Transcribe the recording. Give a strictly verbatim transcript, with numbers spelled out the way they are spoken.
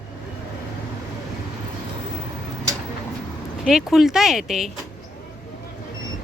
हे खुलतंय ते.